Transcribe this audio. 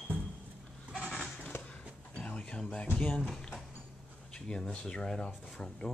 Now we come back in, which again, this is right off the front door.